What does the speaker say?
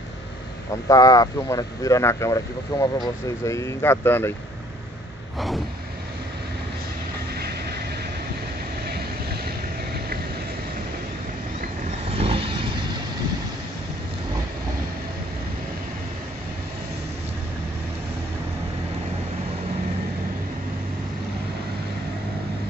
Vamos tá filmando aqui, virando a câmera aqui pra filmar pra vocês aí, engatando aí.